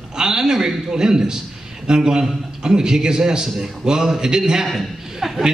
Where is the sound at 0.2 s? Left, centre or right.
Centre.